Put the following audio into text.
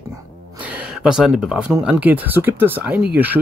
Was seine Bewaffnung angeht, so gibt es einige schöne